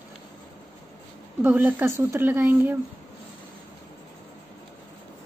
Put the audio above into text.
बहुलक का सूत्र लगाएंगे अब।